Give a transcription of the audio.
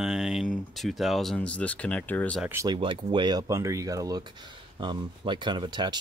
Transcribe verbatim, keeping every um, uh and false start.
two thousands, this connector is actually like way up under. You gotta look um, like kind of attached.